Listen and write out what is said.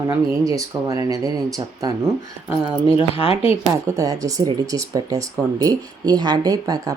మనం ఏం చేసుకోవాలనేది నేను చెప్తాను. మీరు hair dye pack తయారు చేసి రెడీ చేసి పెట్టేసుకోండి. ఈ hair dye pack.